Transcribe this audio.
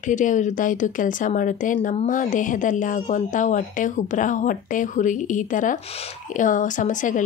Bacteria ವಿರುದ್ಧ ಇದು ಕೆಲಸ ಮಾಡುತ್ತೆ. ನಮ್ಮ ದೇಹದಲ್ಲಾಗುವಂಥ ಹೊಟ್ಟೆ ಉಬ್ಬರ, ಹೊಟ್ಟೆ ಉರಿ ಈ ಥರ ಸಮಸ್ಯೆಗಳು.